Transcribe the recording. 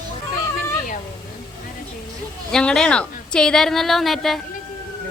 ഞങ്ങളുടെയാണോ? ചെയ്തായിരുന്നല്ലോ നേരത്തെ.